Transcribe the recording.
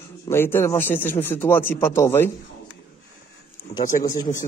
No i teraz właśnie jesteśmy w sytuacji patowej. Dlaczego jesteśmy w